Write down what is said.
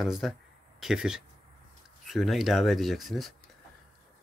Da kefir suyuna ilave edeceksiniz.